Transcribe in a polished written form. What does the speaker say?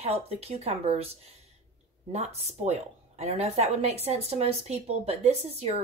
Help the cucumbers not spoil. I don't know if that would make sense to most people, but this is your